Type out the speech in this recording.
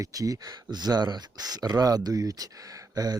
Які зараз радують.